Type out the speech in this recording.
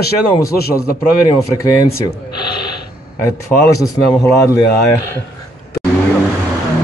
Još jednom u slušalicu da provjerimo frekvenciju. Eto, hvala što ste nam ohladili jaja.